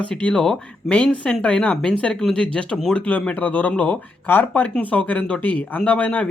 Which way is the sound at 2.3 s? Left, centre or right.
Left.